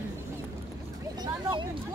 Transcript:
Dann noch den.